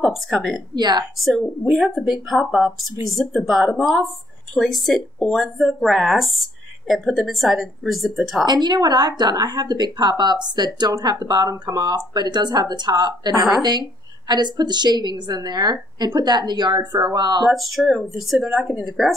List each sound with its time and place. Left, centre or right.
0.0 s speech: centre
0.7 s a woman's voice: right
1.1 s speech: centre
8.5 s a woman's voice: right
17.5 s speech: centre